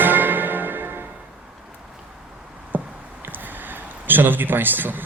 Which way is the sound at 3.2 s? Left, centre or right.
Right.